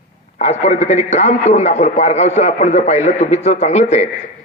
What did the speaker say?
आजपर्यंत त्यांनी काम करून दाखवलं. पारगावचं आपण जर पाहिलं, तुम्हीच चांगलंच आहे.